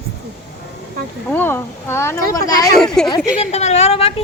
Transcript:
હું આનો ઉપર આવ્યો ને. હસ્તીબેન, તમારો વારો બાકી.